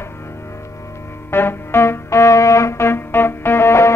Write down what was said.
(no speech)